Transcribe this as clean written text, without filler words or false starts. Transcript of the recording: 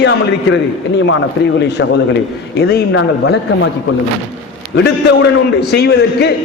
தெரியாமல் இருக்கிறது. கண்ணியமான பிரிவுகளை சகோதரர்களே, எதையும் நாங்கள் வழக்கமாக்கிக் கொள்ள வேண்டும். எடுத்தவுடன் ஒன்றை செய்வதற்கு.